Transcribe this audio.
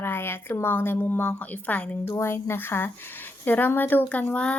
ไรอะคือมองในมุมมองของอีกฝ่ายหนึ่งด้วยนะคะ เดี๋ยวเรามาดูกันว่า